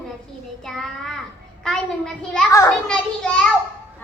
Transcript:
นาทีเลยจ้า ใกล้1 นาทีแล้ว1 นาทีแล้ว